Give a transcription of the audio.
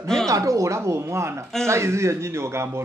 Naye ng'ate olaba omwana size yennyini ogamba.